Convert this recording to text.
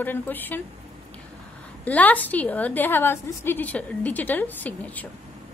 Important question. Last year they have asked this digital signature.